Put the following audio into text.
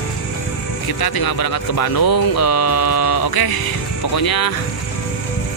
Kita tinggal berangkat ke Bandung. Oke, pokoknya.